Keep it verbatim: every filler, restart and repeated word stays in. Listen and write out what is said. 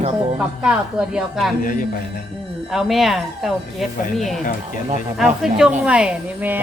หกกับเก้าตัวเดียวกัน เหลืออยู่ใบหนึง อืมเอาแม่เก้าเจ็ดก็มี เก้าเจ็ด เอาคือจงไว้นี่แม่